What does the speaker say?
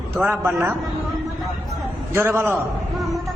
তোমার আব্বার নাম? জোরে বলো।